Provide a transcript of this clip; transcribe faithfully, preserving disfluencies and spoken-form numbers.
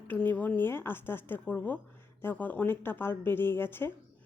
একটু নিব, নিয়ে আস্তে আস্তে করব। দেখো অনেকটা পাল্প বেরিয়ে গেছে।